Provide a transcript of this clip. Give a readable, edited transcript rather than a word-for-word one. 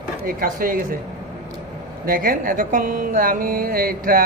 এই কাজ হয়ে গেছে। দেখেন, এতক্ষণ আমি এইটা।